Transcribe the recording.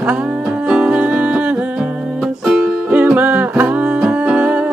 Eyes, in my eyes.